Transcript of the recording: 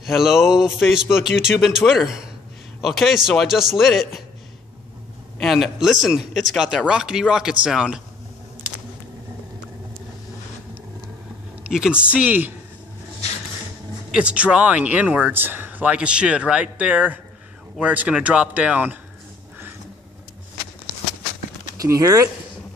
Hello, Facebook, YouTube, and Twitter. Okay, so I just lit it. And listen, it's got that rockety rocket sound. You can see it's drawing inwards like it should, right there where it's gonna drop down. Can you hear it?